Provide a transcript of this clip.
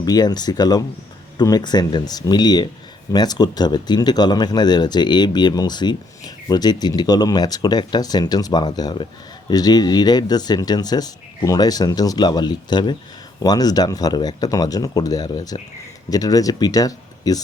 B and C column to make sentence. মিলিয়ে match করতে হবে। তিনটে কলম এখানে দেওয়া রয়েছে, এ, বি এবং সি। বলছে এই তিনটি কলম ম্যাচ করে একটা সেন্টেন্স বানাতে হবে। Rewrite the sentences, পুনরায় সেন্টেন্সগুলো আবার লিখতে হবে। One is done for you, একটা তোমার জন্য করে দেওয়া রয়েছে, যেটা রয়েছে পিটার is.